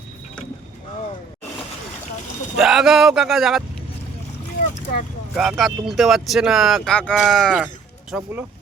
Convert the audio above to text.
জাগাও কাকা, জাগা। কাকা তুলতে পারছে না কাকা সবগুলো।